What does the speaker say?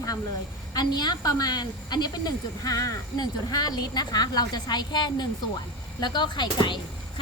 ทำเลย อันเนี้ยประมาณ อันเนี้ยเป็น 1.5 1.5 ลิตรนะคะ เราจะใช้แค่ 1 ส่วน แล้วก็ไข่ไก่